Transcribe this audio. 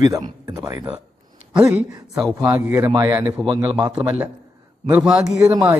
ജീവിതം എന്ന് പറയുന്നത്. അതിൽ സൗഭാഗ്യകരമായ അനുഭവങ്ങൾ മാത്രമല്ല, നിർഭാഗ്യകരമായ